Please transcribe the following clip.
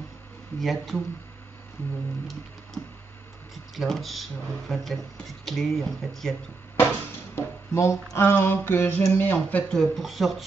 Il y a tout. Petite cloche, en fait, la petite clé, en fait, il y a tout. Bon, un que je mets en fait pour sortir.